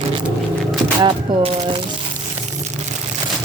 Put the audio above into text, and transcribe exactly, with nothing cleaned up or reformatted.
Tapos,